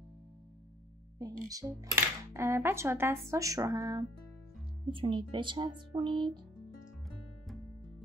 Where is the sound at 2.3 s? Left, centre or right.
Centre.